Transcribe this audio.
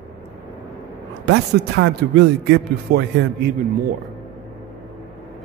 That's the time to really get before Him even more.